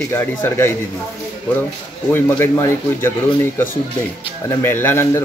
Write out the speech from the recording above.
ગાડી સળગાવી દીધી, બરોબર. કોઈ મગજમારી, કોઈ ઝઘડો નહીં, કશું જ નહીં. અને મહેલાના અંદર.